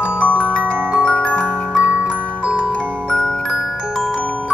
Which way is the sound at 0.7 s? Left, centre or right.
Right.